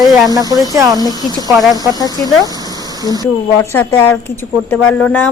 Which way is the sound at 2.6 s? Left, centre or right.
Centre.